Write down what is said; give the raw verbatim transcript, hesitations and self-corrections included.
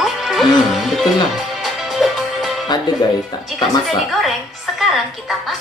Hmm, betul lah. Ada guys, tak, tak Jika sudah masak. Digoreng, sekarang kita masuk.